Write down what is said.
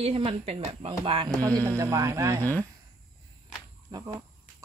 ให้มันเป็นแบบบางๆเท่าที่มันจะบางได้อะ อือหือ แล้วก็